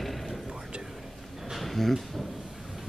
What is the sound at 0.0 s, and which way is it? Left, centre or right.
Whispering, centre.